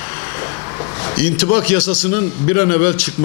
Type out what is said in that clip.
İntibak yasasının bir an evvel çıkması.